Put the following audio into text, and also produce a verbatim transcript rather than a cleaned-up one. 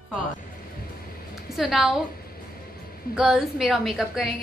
So now girls मेरा makeup करेंगे।